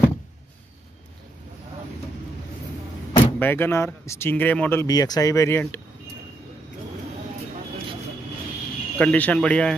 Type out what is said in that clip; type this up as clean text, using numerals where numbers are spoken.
WagonR Stingray model VXI variant, condition बढ़िया है।